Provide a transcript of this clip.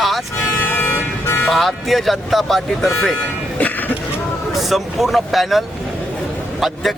आज भारतीय जनता पार्टीतर्फे संपूर्ण पॅनल अध्यक्ष.